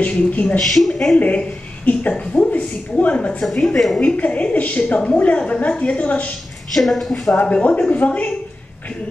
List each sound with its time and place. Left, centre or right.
0.0 s a man's voice: left
0.6 s a woman's voice: centre
1.1 s a woman's voice: left
3.5 s a woman's voice: centre
4.0 s a woman's voice: left
6.7 s a woman's voice: centre
7.6 s a woman's voice: left